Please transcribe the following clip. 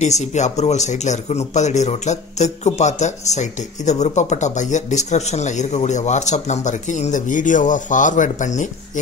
TCP approval சைட்டில் இருக்குது. 30 அடி ரோட்டில் தெற்கு பார்த்த சைட்டு. இதை விருப்பப்பட்ட பையர் டிஸ்கிரிப்ஷனில் இருக்கக்கூடிய வாட்ஸ்அப் நம்பருக்கு இந்த வீடியோவை ஃபார்வேர்ட் பண்ணி.